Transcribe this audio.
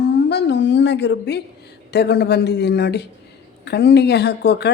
ತುಂಬ ನುಣ್ಣಗೆ ರುಬ್ಬಿ ತಗೊಂಡು ಬಂದಿದ್ದೀನಿ ನೋಡಿ. ಕಣ್ಣಿಗೆ ಹಾಕುವ.